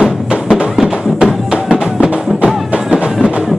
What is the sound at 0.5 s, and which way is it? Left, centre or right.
Music, centre.